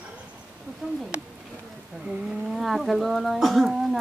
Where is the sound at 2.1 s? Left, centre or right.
Centre.